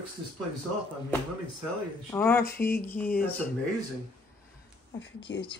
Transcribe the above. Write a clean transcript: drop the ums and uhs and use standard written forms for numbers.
This place up. I mean, let me tell you. Офигеть. That's amazing. Офигеть.